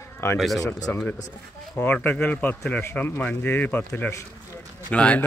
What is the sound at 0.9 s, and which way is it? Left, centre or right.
Speech, left.